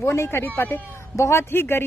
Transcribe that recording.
वो नहीं खरीद पाते। बहुत ही गरीब।